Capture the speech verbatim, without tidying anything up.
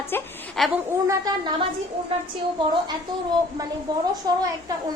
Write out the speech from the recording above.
আছে এবং ওড়নাটা নামাজি ওড়নার চেয়েও বড়, এত মানে বড় সড়ো একটা।